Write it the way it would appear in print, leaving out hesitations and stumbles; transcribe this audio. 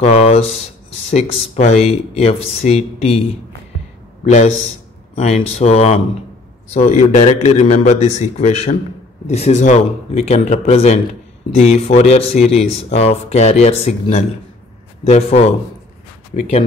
Cos 6 pi fct plus and so on. So you directly remember this equation. This is how we can represent the Fourier series of carrier signal. Therefore, we can